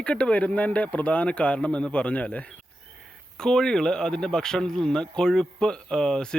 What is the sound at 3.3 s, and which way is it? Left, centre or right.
A man's voice, centre.